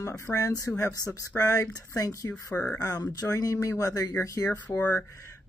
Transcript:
Friends who have subscribed, thank you for joining me, whether you're here for